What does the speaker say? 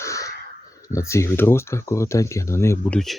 На цих відростках коротеньких на них будуть.